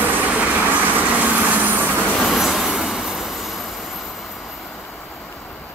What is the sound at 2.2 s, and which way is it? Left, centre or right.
Train, centre.